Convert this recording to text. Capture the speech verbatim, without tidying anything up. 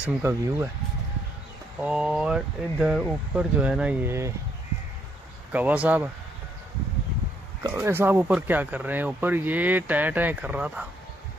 किस्म का व्यू है। और इधर ऊपर जो है ना ये कौवा साहब, कौवे साहब ऊपर क्या कर रहे हैं, ऊपर ये टैं टैं कर रहा था।